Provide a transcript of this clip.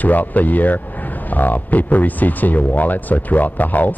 Throughout the year, paper receipts in your wallets or throughout the house.